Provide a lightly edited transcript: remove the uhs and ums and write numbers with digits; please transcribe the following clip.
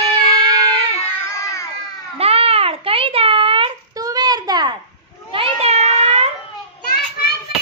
દાળ. કઈ દાળ? તુવેર દાળ. કઈ દાળ?